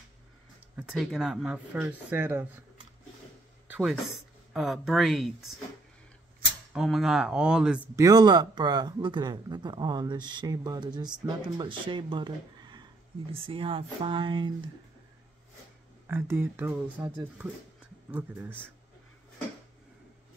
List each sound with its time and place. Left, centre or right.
0.7 s speech: centre
3.7 s speech: centre
6.7 s speech: centre; by 14.7 s right
16.1 s speech: centre